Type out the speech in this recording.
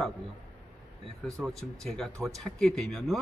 네, 그래서 지금 제가 더 찾게 되면은.